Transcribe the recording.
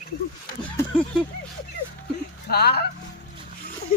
খা।